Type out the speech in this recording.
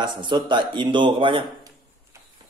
Sản xuất tại Indo các bác nhé.